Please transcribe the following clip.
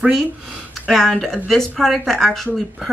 Free. And this product I actually